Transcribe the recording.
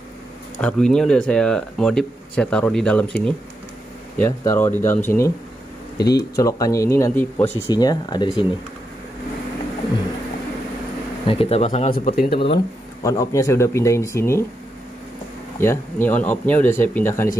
Arduino udah saya modif, saya taruh di dalam sini ya, taruh di dalam sini. Jadi colokannya ini nanti posisinya ada di sini. Nah, kita pasangkan seperti ini teman-teman. On off-nya saya udah pindahin di sini ya. Ini on off-nya udah saya pindahkan di sini.